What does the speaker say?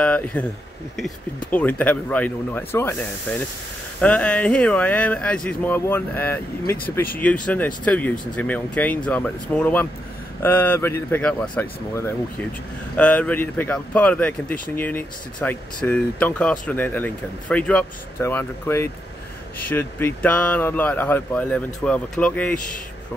It's been pouring down with rain all night. It's all right now, in fairness. And here I am, as is my one, Mitsubishi Yusen. There's two Yusens in Milton Keynes. I'm at the smaller one. Ready to pick up, well, I say smaller, they're all huge. Ready to pick up a pile of air conditioning units to take to Doncaster and then to Lincoln. 3 drops, 200 quid. Should be done, I'd like to hope, by 11, 12 o'clock-ish.